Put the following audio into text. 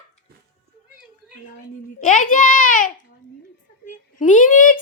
এই যে নিয়ে।